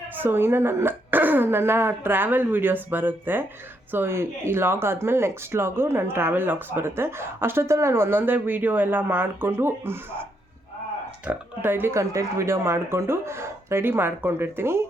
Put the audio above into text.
So ಇನ್ನು ನನ್ನ ನನ್ನ ಟ್ರಾವೆಲ್ ವೀಡಿಯೋಸ್ ಬರುತ್ತೆ. ಸೊ ಈ ಲಾಗ್ ಆದಮೇಲೆ ನೆಕ್ಸ್ಟ್ ಲಾಗು ನನ್ನ ಟ್ರಾವೆಲ್ ಲಾಗ್ಸ್ ಬರುತ್ತೆ. ಅಷ್ಟೊತ್ತಲ್ಲಿ ನಾನು ಒಂದೊಂದೇ ವೀಡಿಯೋ ಎಲ್ಲ ಮಾಡಿಕೊಂಡು, daily content video ಮಾಡಿಕೊಂಡು ರೆಡಿ ಮಾಡ್ಕೊಂಡಿರ್ತೀನಿ.